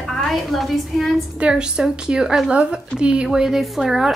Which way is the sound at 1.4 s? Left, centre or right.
Centre.